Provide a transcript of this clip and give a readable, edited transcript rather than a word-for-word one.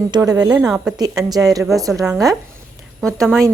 சென்ட்டோட விலை 45,000 ரூபாய் சொல்கிறாங்க. மொத்தமாக.